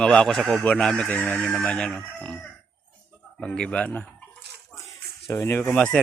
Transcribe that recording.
Gawa ako sa kubo namin, tingnan nyo naman yan, oh. Panggiba na. So anyway, Master.